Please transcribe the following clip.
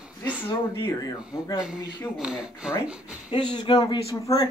This is our deer here. We're going to be shooting at, right? This is going to be some practice.